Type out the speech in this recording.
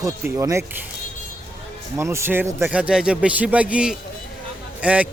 ক্ষতি অনেক মানুষের দেখা যায় যে বেশিরভাগই।